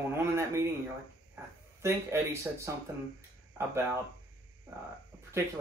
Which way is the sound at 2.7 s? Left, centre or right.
Centre.